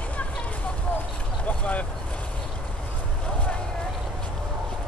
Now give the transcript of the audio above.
Wacht maar even.